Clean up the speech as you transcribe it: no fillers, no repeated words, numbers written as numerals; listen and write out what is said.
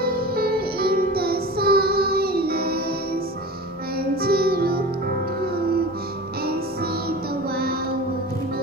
Here in the silence until you come and see the world with me.